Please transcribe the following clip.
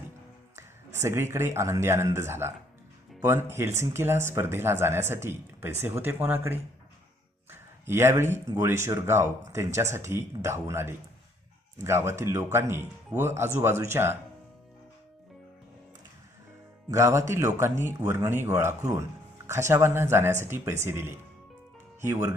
सगळीकडे आनंदी आनंद झाला. पण हेलसिंकीला स्पर्धेला जाण्यासाठी पैसे होते कोणाकडे? यावेळी गोळेश्वर गाव त्यांच्यासाठी धावून आले. गावातील लोकांनी व आजूबाजूच्या गावातील लोकांनी वर्गणी गोळा करून खाशाबांना जाण्यासाठी पैसे दिले. ही वर्गणी.